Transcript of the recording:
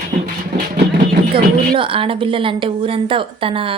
ఇంకా ఊర్లో ఆడపిల్లలు అంటే ఊరంతా తన.